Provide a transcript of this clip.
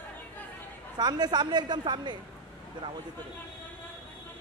सामने सामने, एकदम सामने। इधर आवाज येतो.